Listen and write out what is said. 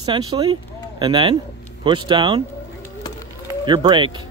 Essentially, and then push down your brake.